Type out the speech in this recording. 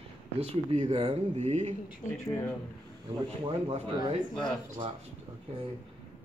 This would be then the atrium. And which one? Left or right? Left. Left. Okay.